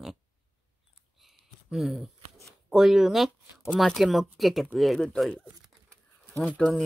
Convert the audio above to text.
うん。こういうね、おまけもつけてくれるという。本当に。